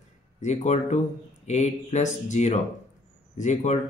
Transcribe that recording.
Is equal to 8 plus 0 is equal.